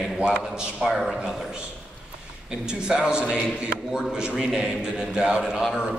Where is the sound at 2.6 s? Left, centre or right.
Centre.